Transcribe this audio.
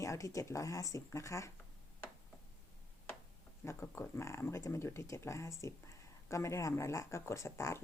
เอาที่ 750 นะคะ แล้วก็กดมา มันก็จะมาหยุดที่ 750 ก็ไม่ได้ทำอะไรละ ก็กดสตาร์ท